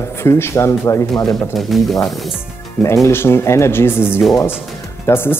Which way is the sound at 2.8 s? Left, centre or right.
Left.